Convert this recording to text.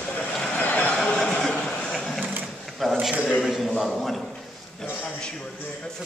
But I'm sure they're making a lot of money. I'm sure.